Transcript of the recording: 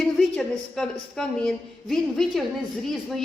Він витягне з тканин, він витягне з різної.